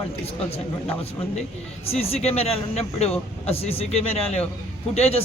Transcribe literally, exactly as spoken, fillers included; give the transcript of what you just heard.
వాళ్ళు తీసుకోవాల్సినటువంటి అవసరం ఉంది. సీసీ కెమెరాలు ఉన్నప్పుడు ఆ సీసీ కెమెరాలు ఫుటేజెస్.